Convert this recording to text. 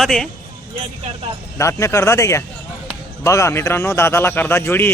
ते ये अभी करता. दात में करदात आहे क्या? बघा मित्रांनो, दादाला करदात जोडी.